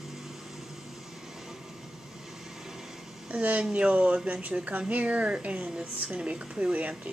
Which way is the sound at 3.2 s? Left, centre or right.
Right.